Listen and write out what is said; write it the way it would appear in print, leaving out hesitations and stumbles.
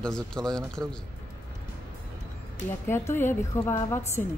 Zeptala Jana Krause. Jaké to je vychovávat syny?